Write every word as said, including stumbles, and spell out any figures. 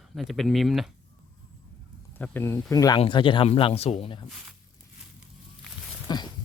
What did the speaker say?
น่าจะเป็นมิมนะ ถ้าเป็นผึ้งรังเขาจะทำรังสูงนะครับ